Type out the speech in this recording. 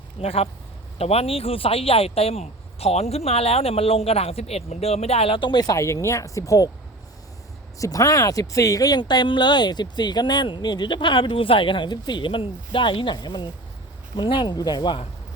นะครับ แต่ว่านี่คือไซส์ใหญ่เต็มถอนขึ้นมาแล้วเนี่ยมันลงกระถาง 11 เหมือนเดิมไม่ได้แล้วต้องไปใส่อย่างเงี้ย 16 15 14 ก็ยังเต็มเลย 14 ก็แน่นนี่เดี๋ยวจะพาไปดูใส่กระถาง 14 มันได้ที่ไหนมันแน่นอยู่ไหนวะ